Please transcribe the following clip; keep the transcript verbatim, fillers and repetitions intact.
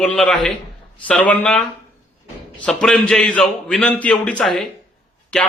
बोलणार आहे. सर्वांना सप्रेम जय जिजाऊ. विनंती एवढीच आहे की.